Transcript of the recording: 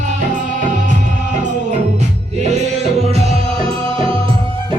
దేవుడా.